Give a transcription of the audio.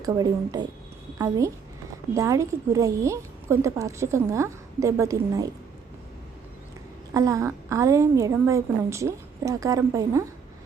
చెక్కబడి ఉంటాయి. అవి దాడికి గురయ్యి కొంత పాక్షికంగా దెబ్బతిన్నాయి. అలా ఆలయం ఎడమవైపు నుంచి ప్రాకారం పైన.